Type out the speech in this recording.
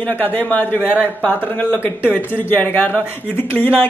മീനൊക്കെ അതേമാതിരി വേറെ പാത്രങ്ങളിലൊക്കെ ഇട്ട് വെച്ചിരിക്കുകയാണ്. കാരണം ഇത് ക്ലീൻ.